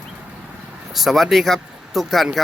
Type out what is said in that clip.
สวัสดีครับทุกท่านครับ